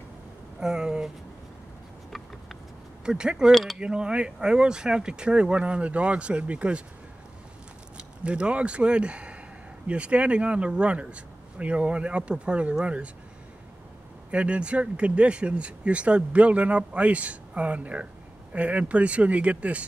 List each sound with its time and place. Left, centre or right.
0.6 s speech: centre
3.1 s speech: centre
8.0 s speech: centre
14.3 s speech: centre